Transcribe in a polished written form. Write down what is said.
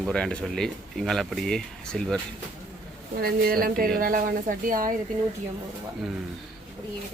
ரூபான்னு சொல்லி இங்கே அப்படியே சில்வர். இதெல்லாம் பேர் ஒரு அளவான சட்டி 1150 ரூபா.